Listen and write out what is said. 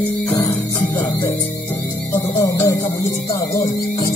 Ah, si la bête. An mwen ka voyé ti pawòl.